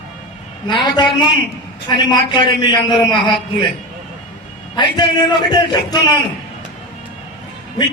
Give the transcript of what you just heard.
నా ధర్మం అని మాట్లాడే మీ అందరూ మహాత్ములే. అయితే నేను ఒకటే చెప్తున్నాను. మీ